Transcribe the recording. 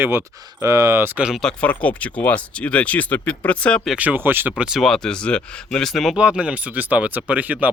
От, скажімо так, фаркопчик у вас іде чисто під прицеп. Якщо ви хочете працювати з навісним обладнанням, сюди ставиться перехідна.